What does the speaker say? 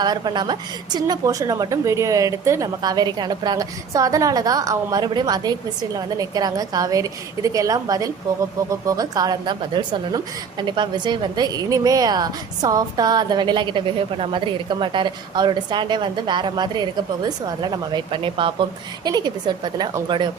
Cover பண்ணாமல் சின்ன போர்ஷனை மட்டும் வீடியோ எடுத்து நம்ம காவேரிக்கு அனுப்புகிறாங்க. ஸோ அதனால தான் அவங்க மறுபடியும் அதே கொஸ்டினில் வந்து நிற்கிறாங்க காவேரி. இதுக்கெல்லாம் பதில் போக போக போக காலம் தான் பதில் சொல்லணும். கண்டிப்பாக விஜய் வந்து இனிமே சாஃப்டாக அந்த வெண்ணிலா கிட்ட பிஹேவ் பண்ண மாதிரி இருக்க மாட்டார். அவரோட ஸ்டாண்டே வந்து வேற மாதிரி இருக்க போகுது. ஸோ அதெல்லாம் நம்ம வெயிட் பண்ணி பார்ப்போம். இன்னைக்கு எபிசோட் பார்த்தீங்கன்னா உங்களுடைய